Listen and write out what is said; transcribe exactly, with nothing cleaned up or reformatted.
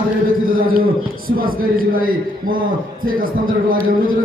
व्यक्तित्व दाजु सुभाष गैरीज्यूलाई म चेक हस्तान्तरणको लागि अनुरोध।